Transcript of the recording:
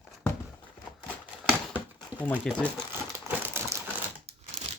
Bu maketi.